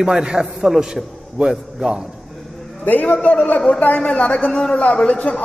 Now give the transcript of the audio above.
Might have fellowship with God. ദൈവത്തോടുള്ള കൂട്ടായ്മയിൽ നടക്കുന്നതിനുള്ള വെളിച്ചം.